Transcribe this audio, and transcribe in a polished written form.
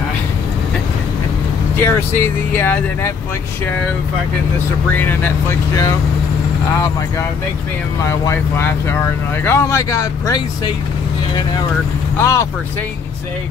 Did you ever see the Netflix show, fucking the Sabrina Netflix show? Oh my God, it makes me and my wife laugh so hard. And they're like, oh my God, praise Satan, you know, or oh, for Satan's sake.